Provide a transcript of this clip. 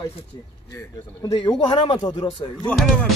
있었지. 예. 근데 요거 하나만 더 늘었어요. 이거 하나만.